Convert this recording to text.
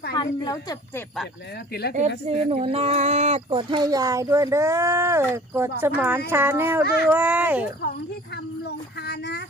พันแล้วเจ็บๆอ่ะ เจ็บแล้วติดแล้วติดแล้ว FC หนูนากดให้ยายด้วยเด้อ กดสมอนชาแนลด้วย ของที่ทำลงทานนะ